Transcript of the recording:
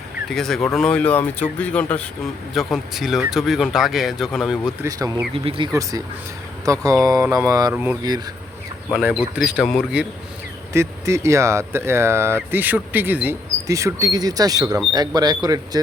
ঠিক আছে, ঘটনা হইলো আমি 24 ঘন্টা যখন ছিল, 24 ঘন্টা আগে যখন আমি 32টা মুরগি বিক্রি করছি, তখন আমার মুরগির মানে 32টা মুরগির 63 কেজি, 63 কেজি 400 গ্রাম, একবার অ্যাকুরেট।